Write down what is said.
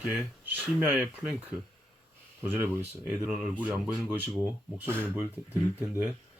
심야의 플랭크 도전해 보겠어요. 애들은 얼굴이 안 보이는 것이고 목소리는 들릴 텐데.